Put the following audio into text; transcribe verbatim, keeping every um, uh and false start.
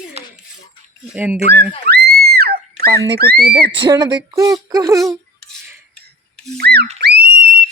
എന്തിന്? പന്നിക്കുട്ടീന്റെ ഒച്ചയാണത്. കുക്കു.